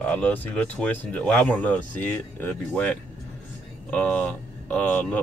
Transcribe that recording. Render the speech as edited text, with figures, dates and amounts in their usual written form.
I love to see Lil Twist and well, I wouldn't love to see it. It'd be whack.